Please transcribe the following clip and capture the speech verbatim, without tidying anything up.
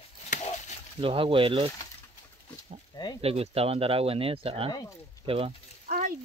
Los abuelos les gustaban dar agua en esa, ¿ah? ¿Qué va? Ay.